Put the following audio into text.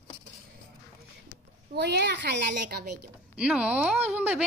Voy a jalar el cabello. No, es un bebé.